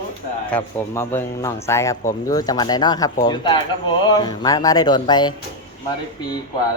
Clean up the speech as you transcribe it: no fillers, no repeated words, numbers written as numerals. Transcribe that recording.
ครับผมมาเบิ่งน้องซ้ายครับผมอยู่จังหวัดใดเนาะครับผม อยู่ตากครับผม มาได้โดนไป มาได้ปีกว่า